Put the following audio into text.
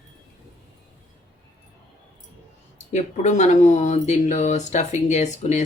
ఎప్పుడు మనము దీనిలో స్టఫింగ్ చేసుకునే.